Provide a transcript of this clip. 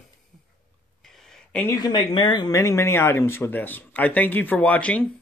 And you can make many, many, many items with this. I thank you for watching.